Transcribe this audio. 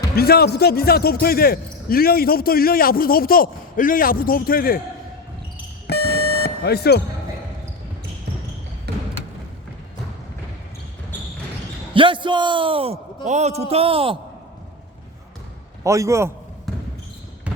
민상아 붙어. 민상아 더 붙어야 돼. 일령이 더 붙어. 일령이 앞으로 더 붙어. 일령이 앞으로 더 붙어야 돼. Nice. Yes! 아, 좋다. 아, 이거야.